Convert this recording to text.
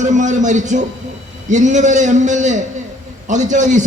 മരിച്ചു. ഇന്ന് വരെ MLA അതിച്ചുള്ള.